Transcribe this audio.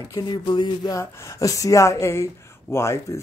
Can you believe that? A CIA wife is